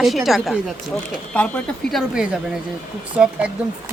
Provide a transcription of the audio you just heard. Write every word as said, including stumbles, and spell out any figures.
আশি টাকা। পেয়ে যাচ্ছেন। ওকে। তারপর একটা ফিটারও পেয়ে যাবেন, এই যে খুব সফট একদম।